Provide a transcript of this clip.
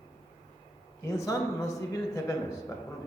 İnsan nasibini tepemez. Bak bunu.